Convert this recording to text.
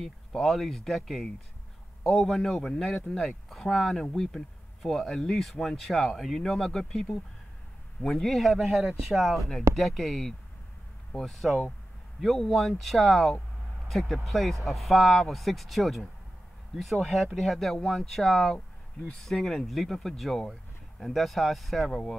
For all these decades, over and over, night after night, crying and weeping for at least one child. And you know, my good people, when you haven't had a child in a decade or so, your one child take the place of 5 or 6 children. You're so happy to have that one child, you singing and leaping for joy. And that's how Sarah was.